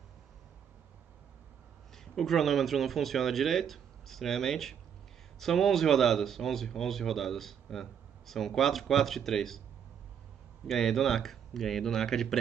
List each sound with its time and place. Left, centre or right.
2.1 s speech: centre
10.7 s speech: centre